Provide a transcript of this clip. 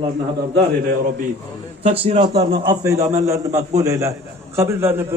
Haberdar eyle ya Rabbi. Taksiratlarını affeyle, amellerini makbul eyle. Kabirlerini.